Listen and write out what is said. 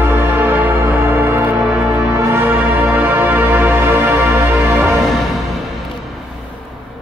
(no speech)